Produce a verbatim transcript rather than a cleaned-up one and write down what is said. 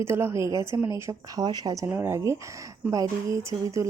তোলা হয়ে গেছে, মানে এইসব খাওয়া সাজানোর আগে বাইরে গিয়ে ছবি তুলে।